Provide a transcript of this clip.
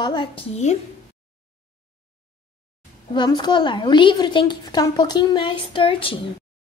Cola aqui. Vamos colar. O livro tem que ficar um pouquinho mais tortinho.